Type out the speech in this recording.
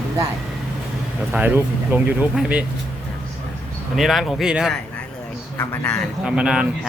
ได้ เดี๋ยวถ่ายรูปลง YouTube ให้พี่ อันนี้ร้านของพี่นะครับ ใช่ร้านเลยทำมานาน ทำมานาน